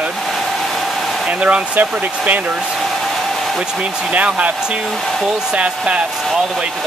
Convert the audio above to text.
And they're on separate expanders, which means you now have two full SAS paths all the way to the